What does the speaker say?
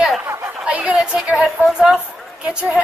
Are you going to take your headphones off? Get your